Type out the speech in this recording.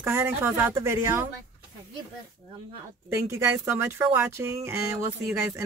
Go ahead and close out the video. Thank you guys so much for watching, and we'll see you guys in